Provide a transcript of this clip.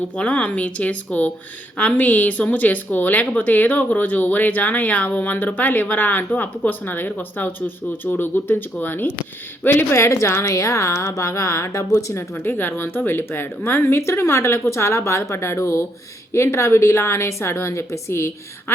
పొలం అమ్మి చేసుకో, అమ్మి సొమ్ము చేసుకో, లేకపోతే ఏదో ఒక రోజు ఒరే జానయ్య ఓ 100 రూపాయలు ఇవ్వరా అంటూ అప్పు కోసం నా దగ్గరికి వస్తావు చూడు, గుర్తుంచుకో అని వెళ్ళిపోయాడు జానయ్య. బాగా డబ్బు వచ్చినటువంటి గర్వంతో వెళ్ళిపోయాడు. మన మిత్రుడి మాటలకు చాలా బాధపడ్డాడు. ఏంట్రా వీడు ఇలా అనేసాడు అని చెప్పేసి.